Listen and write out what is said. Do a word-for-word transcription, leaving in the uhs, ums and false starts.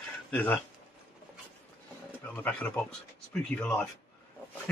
There's a bit on the back of the box. Spooky for life.